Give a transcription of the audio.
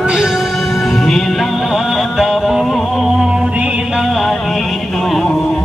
Hela daburi nari.